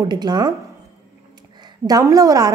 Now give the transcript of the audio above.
போட்டுக்கலாம். தம்மில் ஒரு அரை